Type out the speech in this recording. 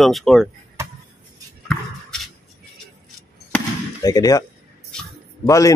Ang score. Kay kadiha. Bali.